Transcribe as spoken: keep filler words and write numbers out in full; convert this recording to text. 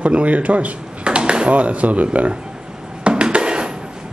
Putting away your toys. Oh, that's a little bit better.